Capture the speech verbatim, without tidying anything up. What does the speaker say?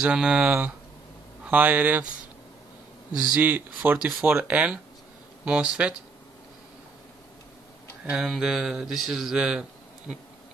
An uh, High R F Z forty-four N MOSFET, and uh, this is the